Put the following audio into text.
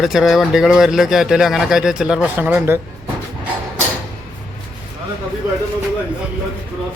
ചെറിയ വണ്ടികൾ വരൽ കയറ്റൽ അങ്ങനെയൊക്കെ ആയിട്ട് ചില പ്രശ്നങ്ങളുണ്ട്.